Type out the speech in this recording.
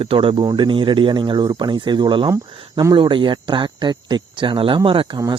தொடர்பு கொண்டு நேரடியாக நீங்கள் விற்பனை செய்து கொள்ளலாம். நம்மளுடைய டிராக்டர் டெக் சேனலை மறக்காமல்.